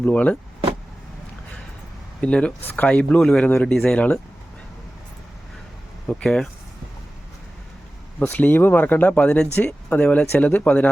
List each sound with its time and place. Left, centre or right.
0.0 s speech: left
2.2 s a man's voice: centre
6.1 s a man's voice: centre
8.2 s speech: left